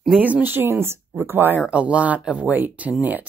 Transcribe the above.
These machines require a lot of weight to knit.